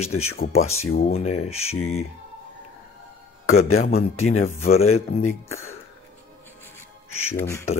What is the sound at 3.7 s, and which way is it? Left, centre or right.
Speech, left.